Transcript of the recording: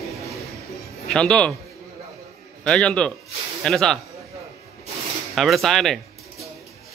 শান্ত, এই শান্ত, এনে চা, তারপরে চা এনে।